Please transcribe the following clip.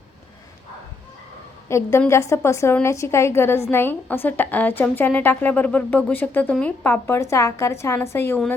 एकदम जास्त पसरवण्याची काही गरज नाही. असं चमच्याने टाकल्याबरोबर बघू शकता तुम्ही, पापडचा आकार छान असा येऊनच.